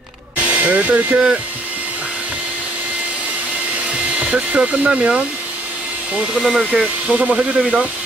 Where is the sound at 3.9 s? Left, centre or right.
Centre.